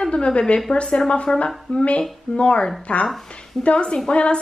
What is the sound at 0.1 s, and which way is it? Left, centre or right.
A woman's voice, left.